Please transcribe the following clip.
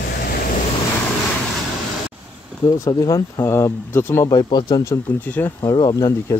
To sathi khan, Jotsoma bypass junction punchise, aru apni khan dikhi